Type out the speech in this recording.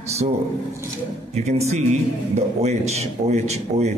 So you can see the OH, OH, OH.